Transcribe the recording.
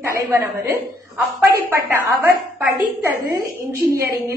தலைவர் அவரு. அப்படிப்பட்ட அவர் படித்தது இன்ஜினியரிங்கில்.